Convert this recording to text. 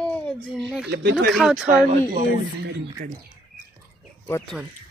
Imagine, like, look how tall he is. What one?